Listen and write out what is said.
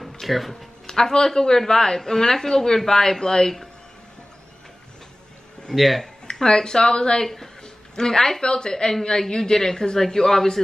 Careful. I feel like a weird vibe. And when I feel a weird vibe, like... Yeah. Alright, so I was like I felt it, and like you didn't, because like you obviously